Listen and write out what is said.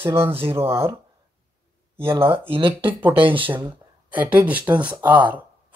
Epsilon zero R. याला electric potential at a distance r.